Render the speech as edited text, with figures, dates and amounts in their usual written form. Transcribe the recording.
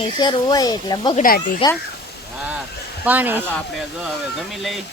શરૂ હોય એટલે બગડાટી કા. હા. પાણી. હાલો, આપણે જો હવે જમી લઈ.